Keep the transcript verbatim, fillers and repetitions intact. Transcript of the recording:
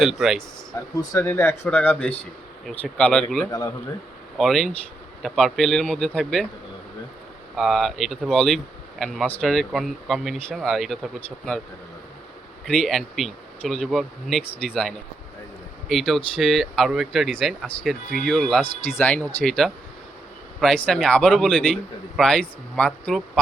Price. আর খুচরা নিলে একশো টাকা বেশি। এই হচ্ছে কালারগুলো। কালার হবে। অরেঞ্জ, এটা পার্পেলের মধ্যে থাকবে। একটা কালার হবে। আর এটা থাকবে অলিভ অ্যান্ড মাস্টার্ডের কম্বিনেশন, আর এটা থাকবে হচ্ছে আপনার একটা কালার হবে। Grey and pink. চলে যাবো নেক্সট ডিজাইনে। এই যে দেখেন। এইটা হচ্ছে আরও একটা ডিজাইন। আজকের ভিডিওর লাস্ট ডিজাইন হচ্ছে এটা। প্রাইসটা আমি আবারও বলে দিই, প্রাইস মাত্র।